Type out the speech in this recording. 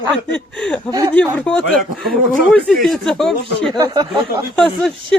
Мені в рота гусениця вообще. Вас вообще.